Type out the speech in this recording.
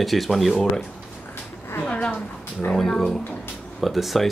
Actually, it's 1 year old, right? Around. Around 1 year old. But the size.